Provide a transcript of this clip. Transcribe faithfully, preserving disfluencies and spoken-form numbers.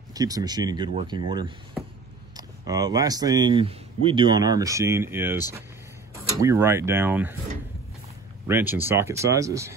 Keeps the machine in good working order. Uh, last thing we do on our machine is we write down wrench and socket sizes.